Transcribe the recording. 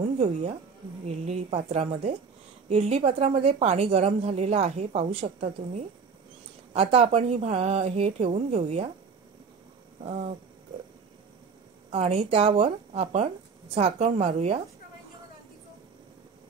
घेऊया इडली पात्रामध्ये. इडली पात्रामध्ये पाणी गरम झालेलं आहे, पाहू शकता तुम्ही. आता आपण हे ठेवून घेऊया आणि त्यावर आपण झाकण मारूया.